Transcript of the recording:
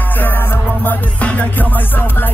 Said I know I'm mother, I kill myself like.